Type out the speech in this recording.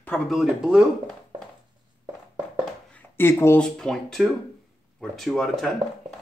Probability of blue equals 0.2, or 2 out of 10.